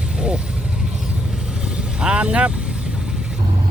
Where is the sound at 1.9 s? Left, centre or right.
Right.